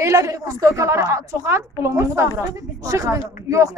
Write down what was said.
Elə stoykaları çoxalt, blomunu da vuraq. İşıq yoxdur.